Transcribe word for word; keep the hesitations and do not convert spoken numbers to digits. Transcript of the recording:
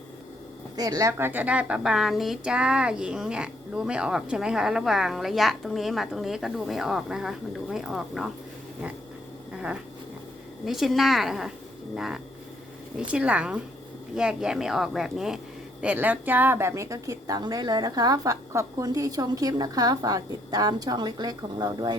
เสร็จแล้วก็จะได้ประมาณนี้จ้าหญิงเนี่ยดูไม่ออกใช่ไหมคะระหว่างระยะตรงนี้มาตรงนี้ก็ดูไม่ออกนะคะ มันดูไม่ออกเนาะเนี่ย นะคะ นี่ชิ้นหน้านะคะชิ้นหน้า นี่ชิ้นหลังแยกแยะไม่ออกแบบนี้เสร็จแล้วจ้าแบบนี้ก็คิดตังค์ได้เลยนะคะขอบคุณที่ชมคลิปนะคะ ฝากติดตามช่องเล็กๆของเราด้วย